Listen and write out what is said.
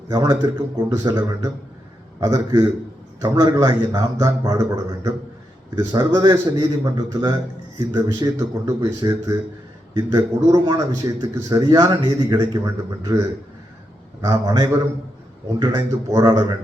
கவனத்திற்கும் கொண்டு செல்ல வேண்டும். அதற்கு தமிழர்களாகிய நாம் தான் பாடுபட வேண்டும். இது சர்வதேச நீதிமன்றத்தில் இந்த விஷயத்தை கொண்டு போய் சேர்த்து இந்த கொடூரமான விஷயத்துக்கு சரியான நீதி கிடைக்க வேண்டும் என்று நாம் அனைவரும் ஒன்றிணைந்து போராட வேண்டும்.